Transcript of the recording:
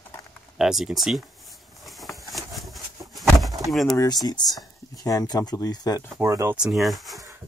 As you can see, even in the rear seats, you can comfortably fit 4 adults in here.